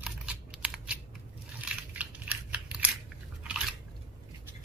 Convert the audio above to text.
(no speech)